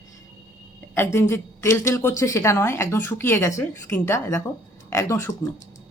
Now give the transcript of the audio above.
একদিন যে তেল তেল করছে সেটা নয়, একদম শুকিয়ে গেছে স্কিনটা, দেখো একদম শুকনো।